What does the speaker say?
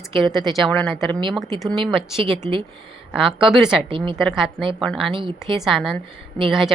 केलं होतं त्याच्यामुळं, नाहीतर मी मग तिथून मी मच्छी घेतली कबीरसाठी, मी तर खात नाही पण. आणि इथे सानंद निघायच्या.